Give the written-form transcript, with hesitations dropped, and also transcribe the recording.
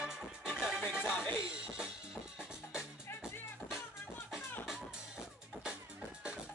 You trying to make top 8.